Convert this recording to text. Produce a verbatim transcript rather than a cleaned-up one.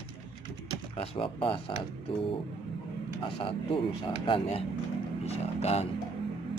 Kelas berapa? satu A satu misalkan ya, misalkan.